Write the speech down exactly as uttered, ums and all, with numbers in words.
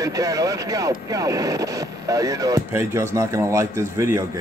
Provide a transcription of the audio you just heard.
Antenna, let's go, go. How you doing? Pedro's not gonna like this video game.